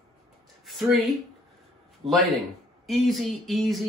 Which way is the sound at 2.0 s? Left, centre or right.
Centre.